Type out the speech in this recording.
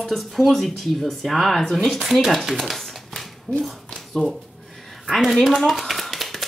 Positives, ja, also nichts Negatives. Huch, so. Eine nehmen wir noch.